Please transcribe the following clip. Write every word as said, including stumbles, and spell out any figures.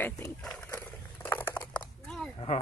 I think. Yeah.